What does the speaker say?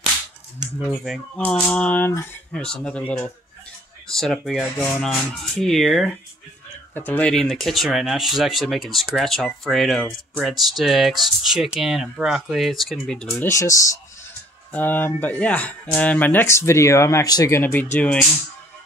Moving on, here's another little setup we got going on here. Got the lady in the kitchen right now. She's actually making scratch Alfredo with breadsticks, chicken, and broccoli. It's going to be delicious. But yeah, and my next video, I'm actually going to be doing